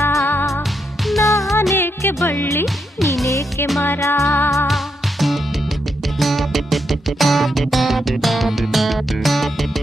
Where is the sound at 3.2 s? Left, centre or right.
Left.